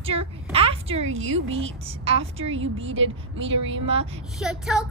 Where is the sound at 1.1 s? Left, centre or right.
Right.